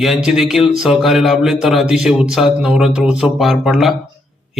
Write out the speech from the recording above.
यांचे देखील सहकार्य लाभले. तर अतिशय उत्साहात नवरात्र उत्सव पार पडला.